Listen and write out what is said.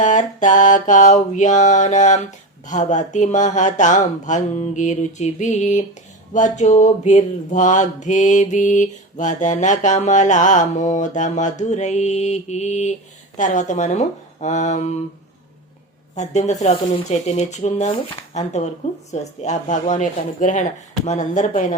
కర్త కావ్యానాం భవతి మహతాం భంగిరుచిభిః వచోభిర్వాగ్దేవి వదన కమలామోదమధురైః. తర్వాత మనము 18వ శ్లోకం నుంచి అయితే నేర్చుకుందాము. అంతవరకు స్వస్తి. ఆ భగవాన్ యొక్క అనుగ్రహణ మనందరిపైన.